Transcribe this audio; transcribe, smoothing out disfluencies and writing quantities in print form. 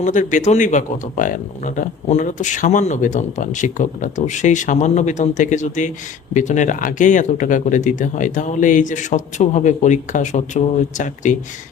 ওনাদের বেতনই বা কত পান ওনারা? ওনারা তো সামান্য বেতন পান শিক্ষকরা। তো সেই সামান্য বেতন থেকে যদি বেতনের আগেই এত টাকা করে দিতে হয়, তাহলে এই যে স্বচ্ছভাবে পরীক্ষা, স্বচ্ছভাবে চাকরি,